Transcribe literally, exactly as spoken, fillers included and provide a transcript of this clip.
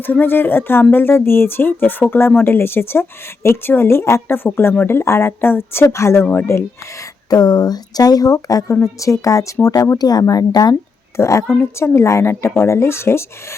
প্রথমে যে থাম্বনেলটা দিয়েছি যে ফোকলা মডেল এসেছে, অ্যাকচুয়ালি একটা ফোকলা মডেল আর একটা হচ্ছে ভালো মডেল। তো যাই হোক, এখন হচ্ছে কাজ মোটামুটি আমার ডান। তো এখন হচ্ছে আমি লাইনারটা পরালেই শেষ।